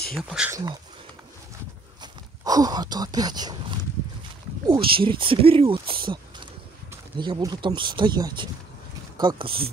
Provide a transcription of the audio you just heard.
Я пошла. Фу, а то опять очередь соберется. Я буду там стоять, как.